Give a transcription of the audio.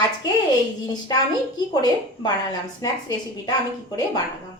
আজকে এই জিনিসটা আমি কি করে বানালাম, স্ন্যাক্স রেসিপিটা আমি কি করে বানালাম।